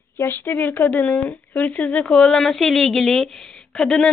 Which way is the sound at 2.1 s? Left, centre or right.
Centre.